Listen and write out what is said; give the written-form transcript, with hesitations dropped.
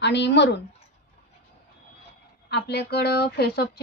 आणि मरून. आपल्याकडं फेसऑफची.